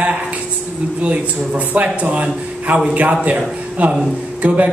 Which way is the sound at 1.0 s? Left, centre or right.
Right.